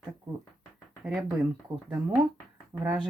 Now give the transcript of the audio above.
Таку рябинку дамо, враження.